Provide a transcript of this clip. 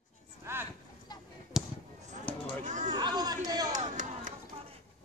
Bravo Matteo!